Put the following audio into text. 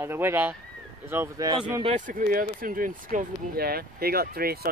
The winner is over there. Osman, basically, yeah, that's him doing skills level. Yeah, he got 3, so.